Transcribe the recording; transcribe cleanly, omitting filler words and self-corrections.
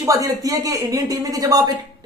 बात ये लगती है कि इंडियन टीम में कि जब आप एक